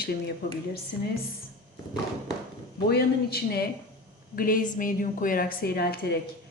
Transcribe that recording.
İşlemi yapabilirsiniz. Boyanın içine glaze medium koyarak seyrelterek.